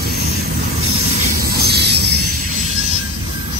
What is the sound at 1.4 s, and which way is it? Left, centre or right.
Train, right.